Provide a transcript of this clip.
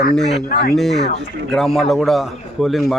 అన్ని గ్రామాల్లో కూడా పోలింగ్.